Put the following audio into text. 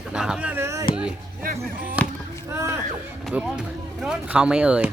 นะครับนี่ ปึ๊บ เข้าไม่เอ่ย